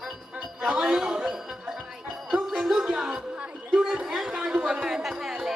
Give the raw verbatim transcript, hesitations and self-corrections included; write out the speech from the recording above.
ตอนนี้ ทุกสิ่งทุกอย่างอยู่ในแผนการกูหมดสิ้น